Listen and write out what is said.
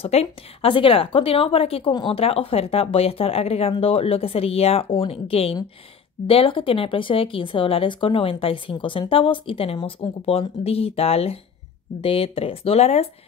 ¿Ok? Así que nada, continuamos por aquí con otra oferta. Voy a estar agregando lo que sería un Gain de los que tiene el precio de $15 con 95 centavos y tenemos un cupón digital de $3.